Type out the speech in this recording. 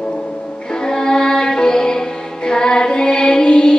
影風に。